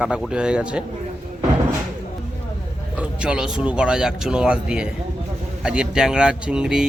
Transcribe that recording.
কাটাকুটি হয়ে গেছে। চলো শুরু করা যাক চুনো মাছ দিয়ে। আজকে ট্যাংরা, চিংড়ি।